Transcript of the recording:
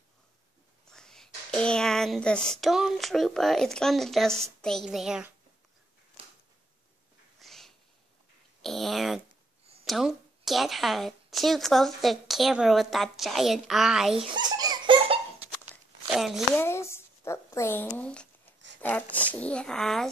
And the stormtrooper is going to just stay there. And don't get her too close to the camera with that giant eye. And here's the thing that she has.